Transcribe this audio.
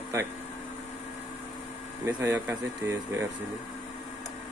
Tag. Ini saya kasih di SWR sini.